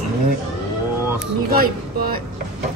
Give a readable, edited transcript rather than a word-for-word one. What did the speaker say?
おー、すごい。身がいっぱい。